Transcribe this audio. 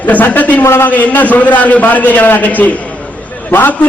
இந்த சட்டத்தின் மூலமாக என்ன சொல்கிறார்கள் பாரதிய ஜனதா கட்சி? வாக்குறுதி.